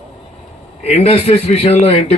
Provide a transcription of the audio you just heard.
Industries విషయంలో NT.